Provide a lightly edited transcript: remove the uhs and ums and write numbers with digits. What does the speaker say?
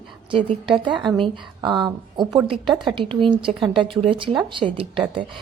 যে দিকটাতে আমি উপর দিকটা 32 ইঞ্চ যেখানটা জুড়েছিলাম সেই দিকটাতে।